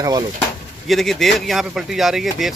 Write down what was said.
वालों, ये देखिए देग यहाँ पे पलटी जा रही है, देग।